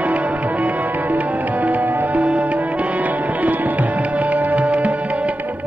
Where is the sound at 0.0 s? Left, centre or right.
Right.